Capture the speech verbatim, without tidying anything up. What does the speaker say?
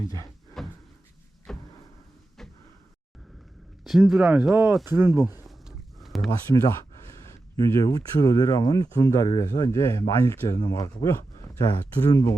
이제 진두람에서 두륜봉 왔습니다. 이제 우측으로 내려가면 구름다리를 해서 이제 만일재로 넘어갈 거고요. 자, 두륜봉.